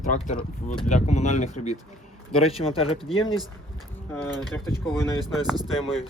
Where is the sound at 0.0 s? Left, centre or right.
Left.